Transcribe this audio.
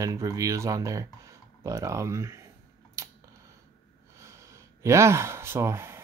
reviews on there. But yeah, so.